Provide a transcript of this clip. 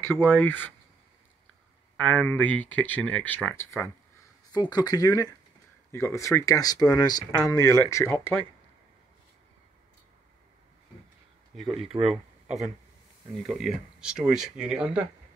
Microwave and the kitchen extractor fan. Full cooker unit. You've got the three gas burners and the electric hot plate. You've got your grill, oven, and you've got your storage unit under.